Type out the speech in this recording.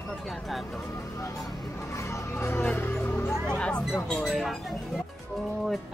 Yata to. Cute. Si Astro Boy. Cute.